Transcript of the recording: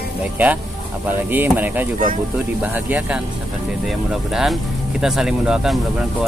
Baik ya, apalagi mereka juga butuh dibahagiakan seperti itu ya. Mudah-mudahan kita saling mendoakan, mudah-mudahan.